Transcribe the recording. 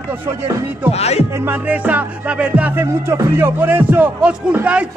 Soy el mito. En Manresa, la verdad hace mucho frío, por eso os juntáis.